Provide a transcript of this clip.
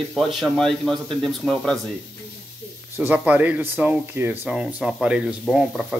Pode chamar aí que nós atendemos com o maior prazer. Seus aparelhos são o quê? São aparelhos bons para fazer?